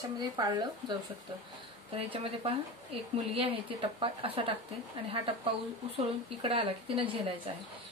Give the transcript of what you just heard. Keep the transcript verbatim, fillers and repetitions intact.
याच्यामध्ये पाळलं जाऊ शकतं. तर याच्यामध्ये पहा, एक मुलगी आहे, ती टप्पा असा टाकते आणि हा टप्पा उसळून इकडे आला की तिनं झेलायचा आहे.